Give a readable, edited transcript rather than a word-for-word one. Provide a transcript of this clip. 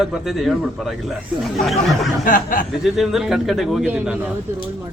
ಬರ್ತೈತೆ, ಹೇಳ್ಬಿಡು, ಪರವಾಗಿಲ್ಲ. ನಿಜ ಜೀವನದಲ್ಲಿ ಕಟ್ಕಟ್ಟೆಗೆ ಹೋಗಿದ್ದೀನಿ ನಾನು. ಯಾವತ್ತು ರೋಲ್.